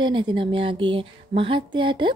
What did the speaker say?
නැතිනම් එයාගේ මහත්තයාට.